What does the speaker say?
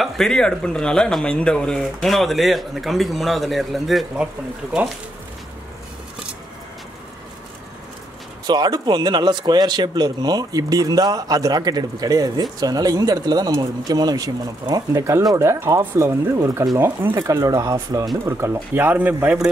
பெரிய அடுப்புன்றனால நம்ம இந்த ஒரு மூணாவது லேயர், அந்த கம்பிக்கு மூணாவது லேயர்லேருந்து லாக் பண்ணிட்டு இருக்கோம். ஸோ அடுப்பு வந்து நல்லா ஸ்கொயர் ஷேப்பில் இருக்கணும். இப்படி இருந்தால் அது ராக்கெட் அடுப்பு கிடையாது. ஸோ அதனால் இந்த இடத்துல தான் நம்ம ஒரு முக்கியமான விஷயம் பண்ண போகிறோம். இந்த கல்லோட ஹாஃபில் வந்து ஒரு கல்லும், இந்த கல்லோட ஹாஃபில் வந்து ஒரு கல்லும். யாருமே பயப்படவே